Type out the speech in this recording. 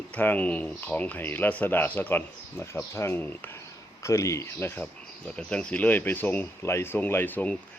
ทางของให้ลาซาด้าซะก่อนนะครับทาง เคอรี่นะครับ แล้วก็จังสิเลยไปส่งไหลส่งไหลส่ง